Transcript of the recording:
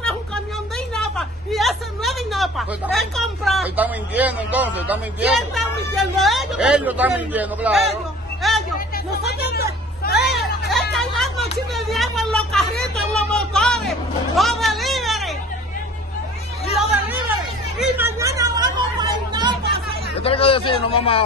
Es un camión de INAPA y ese no es de INAPA, es comprar. Están mintiendo entonces, están mintiendo. ¿Quién está mintiendo? Ellos. Ellos están mintiendo, claro. Ellos. Nosotros es cargando chile de agua en los carritos, en los motores, los delivery. Y los delivery. Y mañana vamos para INAPA. ¿Qué tiene que decirnos, mamá?